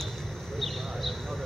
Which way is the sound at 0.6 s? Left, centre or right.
Centre.